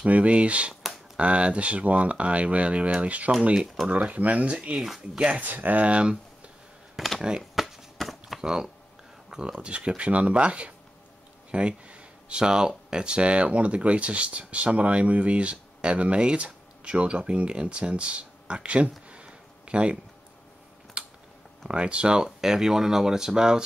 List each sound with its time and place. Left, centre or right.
0.0 s speech: right
4.7 s speech: centre
5.4 s speech: right; by 7.4 s centre
7.5 s a sound: centre
8.4 s speech: centre
21.0 s typing: right
21.6 s speech: right